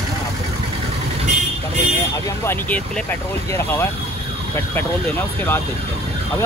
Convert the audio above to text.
कर देंगे। अभी हमको अनिकेत के लिए पेट्रोल ये रखा हुआ है, पेट्रोल देना है, उसके बाद देखते हैं। अभी।